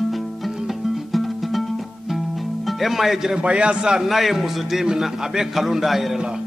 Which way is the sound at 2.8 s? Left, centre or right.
Centre.